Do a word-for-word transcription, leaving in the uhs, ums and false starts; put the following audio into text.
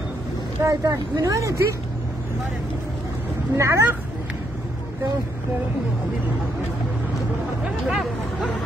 طيب طيب، من وين انت؟ من العراق؟ طيب.